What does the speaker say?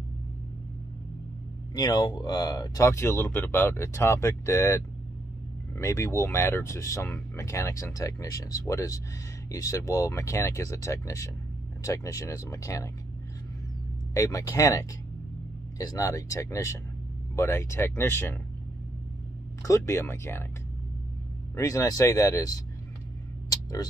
Talk to you a little bit about a topic that maybe will matter to some mechanics and technicians. What is, you said, well, a mechanic is a technician. A technician is a mechanic. A mechanic is not a technician, but a technician could be a mechanic. The reason I say that is there was